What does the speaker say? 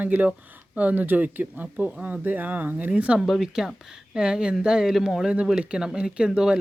ആണെങ്കിലോ എന്ന് ചോദിക്കും. അപ്പോൾ അതെ, അങ്ങനെയും സംഭവിക്കാം. എന്തായാലും മോളെ ഒന്ന് വിളിക്കണം, എനിക്കെന്തോ.